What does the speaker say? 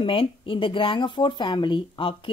Men in the Grangerford family are killed.